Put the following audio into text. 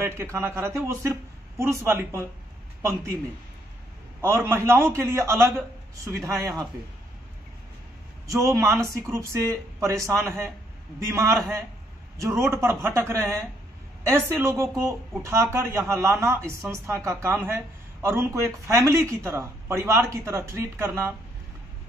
बैठ के खाना खा रहे थे, वो सिर्फ पुरुष वाली पंक्ति में, और महिलाओं के लिए अलग सुविधाएं यहाँ पे। जो मानसिक रूप से परेशान है, बीमार है, जो रोड पर भटक रहे हैं, ऐसे लोगों को उठाकर यहाँ लाना इस संस्था का काम है और उनको एक फैमिली की तरह, परिवार की तरह ट्रीट करना।